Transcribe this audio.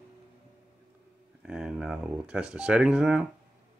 And we'll test the settings now.